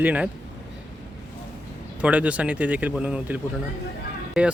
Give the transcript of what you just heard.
नाहीत, थोड्या दिवसांनी ते देखील बनवून होतील पूर्ण. हे.